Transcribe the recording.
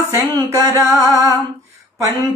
Shankara.